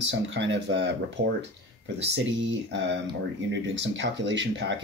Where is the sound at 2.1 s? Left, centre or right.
Right.